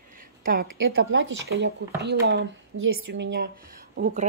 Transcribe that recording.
Так, это платьечко я купила, есть у меня в Украине.